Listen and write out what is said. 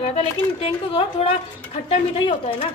रहा था, लेकिन टैंग तो थोड़ा खट्टा मीठा ही होता है ना।